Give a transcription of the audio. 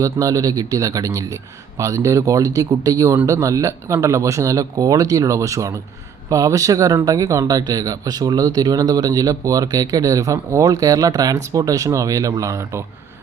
24 വരെ കിട്ടിയതാണ് കടിഞ്ഞില്ല്. അപ്പോൾ അതിന്റെ ഒരു ക്വാളിറ്റി കുട്ടിക്ക് കൊണ്ട് നല്ല കണ്ടല്ലോ, പശു നല്ല ക്വാളിറ്റിയിലുള്ള പശുവാണ്. അപ്പോൾ ആവശ്യക്കാരുണ്ടെങ്കിൽ കോൺടാക്ട് ചെയ്യുക. പശു ഉള്ളത് തിരുവനന്തപുരം ജില്ല Poovar KK dairy farm. All Kerala ട്രാൻസ്പോർട്ടേഷനും available ആണ് കേട്ടോ.